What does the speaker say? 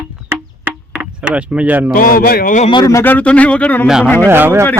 સરસ મજાનો. તો ભાઈ, હવે અમારું નગારું તો નહીં વગાડવાનું. ના, હવે.